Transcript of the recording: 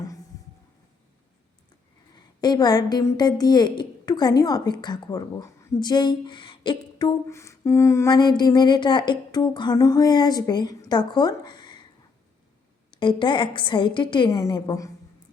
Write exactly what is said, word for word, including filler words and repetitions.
এইবার ডিমটা দিয়ে একটুখানি অপেক্ষা করব। যেই একটু মানে ডিমের এটা একটু ঘন হয়ে আসবে, তখন এটা এক সাইডে টেনে নেব।